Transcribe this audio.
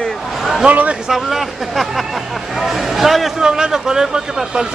No lo dejes hablar. Ya estuve hablando con él porque me actualizó.